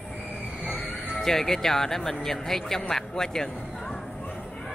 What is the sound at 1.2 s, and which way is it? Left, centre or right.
Speech, centre.